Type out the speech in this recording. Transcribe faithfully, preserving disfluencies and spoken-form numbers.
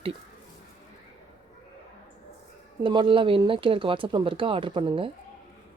இந்த மாடல்லாம் வேணும்னா கீழே இருக்க வாட்ஸ்அப் நம்பருக்கு ஆர்டர் பண்ணுங்கள்.